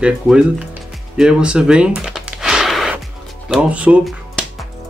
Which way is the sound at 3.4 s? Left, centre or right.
Centre.